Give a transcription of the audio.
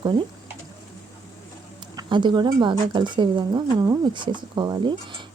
అది కూడా బాగా కలిసే విధంగా మనము మిక్స్ చేసుకోవాలి.